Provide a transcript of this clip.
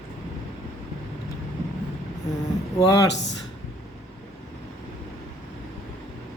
Words.